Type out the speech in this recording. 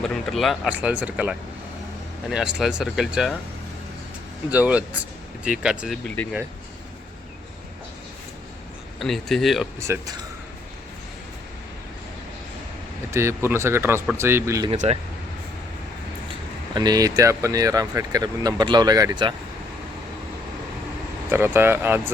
100 मीटरला अस्लाल सर्कल आहे आणि अस्लाल सर्कलच्या जवळच इथे एक काचेची बिल्डिंग आहे आणि इथे हे ऑफिस आहेत. इथे हे पूर्ण सगळं ट्रान्सपोर्टचं बिल्डिंगच आहे आणि इथे आपण हे राम फ्लाईट करायला नंबर लावला आहे गाडीचा. तर आता आज.